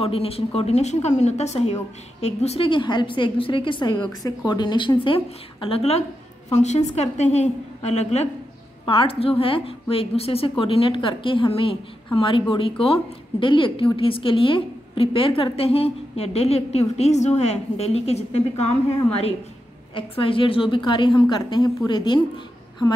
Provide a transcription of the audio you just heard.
Coordination. Coordination का mean होता है सहयोग। एक दूसरे की हेल्प से, एक दूसरे के सहयोग से, कोऑर्डिनेशन से अलग अलग फंक्शंस करते हैं, अलग अलग पार्ट्स जो है वो एक दूसरे से कोऑर्डिनेट करके हमें हमारी बॉडी को डेली एक्टिविटीज़ के लिए प्रिपेयर करते हैं, या डेली एक्टिविटीज़ जो है, डेली के जितने भी काम हैं हमारे XYZ जो भी कार्य हम करते हैं पूरे दिन। हमारे।